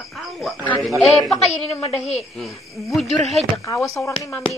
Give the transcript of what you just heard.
Kawa. Pakai ini nih madahi. Bujur haja kawa saurang nih mamilih.